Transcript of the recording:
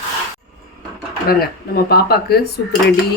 பாருங்க, நம்ம பாப்பாக்கு சூப் ரெடி.